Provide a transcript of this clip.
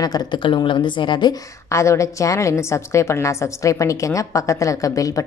கருத்துக்கள் உங்களை வந்து சேராது. அதோட சேனல் இன்னும் சப்ஸ்கிரைப் பண்ணா சப்ஸ்கிரைப் பண்ணிக்கோங்க. பக்கத்தில் இருக்க பெல் பட்டன்.